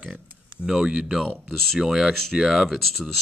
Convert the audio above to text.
No, you don't. This is the only x you have. It's to the